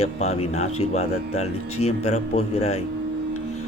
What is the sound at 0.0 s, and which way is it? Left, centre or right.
Speech, left.